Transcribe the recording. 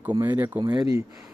Comer y a comer. Y